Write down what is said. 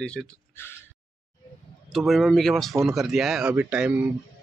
तो भाई मम्मी के पास फ़ोन कर दिया है, अभी टाइम।